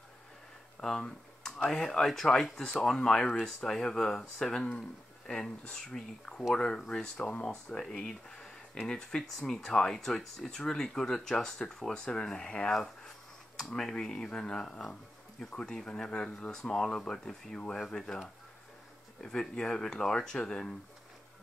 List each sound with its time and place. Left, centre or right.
0.7 s a sound: centre
1.7 s speech: centre
16.5 s speech: centre
19.2 s speech: centre